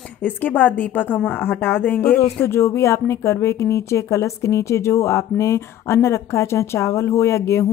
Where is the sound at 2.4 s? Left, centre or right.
Left.